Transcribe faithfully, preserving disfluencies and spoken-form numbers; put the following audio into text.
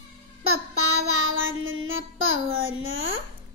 पप्पा वावा न पवन.